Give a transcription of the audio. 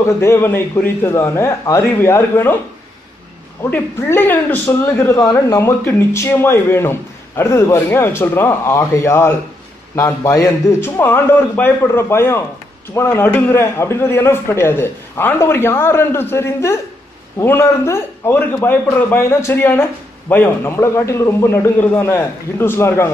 தேவனை குறித்ததான அறிவு யாருக்கு வேணும்? அவருடைய பிள்ளைகள் என்று சொல்லுகிறதான நமக்கு நிச்சயமாய் வேணும். அடுத்தது பாருங்க, அவன் சொல்றான், ஆகையால் நான் பயந்து. சும்மா ஆண்டவருக்கு பயப்படுற பயம், சும்மா நான் நடுங்குறேன் அப்படின்றது எனஃப் கிடையாது. ஆண்டவர் யார் என்று தெரிந்து உணர்ந்து அவருக்கு பயப்படுற பயம் தான் சரியான பயம். நம்மளை காட்டிலும் ரொம்ப நடுங்கிறதான ஹிந்துஸ்லாம் இருக்காங்க.